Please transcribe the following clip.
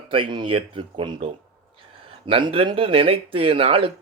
ஏற்றுக்கொண்டோம். நன்றென்று நினைத்து நாளுக்கு.